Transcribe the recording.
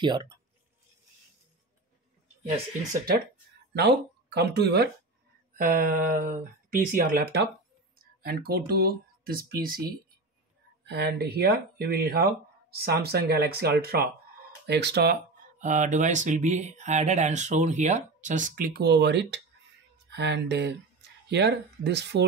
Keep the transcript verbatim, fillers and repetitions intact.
Here. Yes, inserted. Now come to your uh, P C or laptop and go to this P C, and here you will have Samsung Galaxy Ultra. Extra uh, device will be added and shown here. Just click over it, and uh, here this folder.